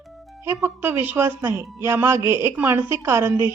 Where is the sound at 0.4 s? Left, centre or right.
Right.